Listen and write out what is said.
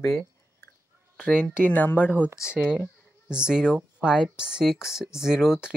ট্রেনটির নাম্বার হচ্ছে 05603।